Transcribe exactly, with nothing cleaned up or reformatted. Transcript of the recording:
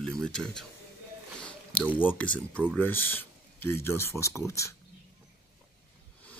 Limited. The work is in progress. This is just first coat.